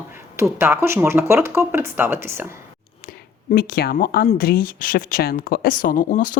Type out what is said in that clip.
Тут також можна коротко представитися. Mi chiamo Andriy Shevchenko e sono uno